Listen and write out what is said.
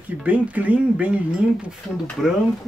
Aqui bem clean, bem limpo, fundo branco.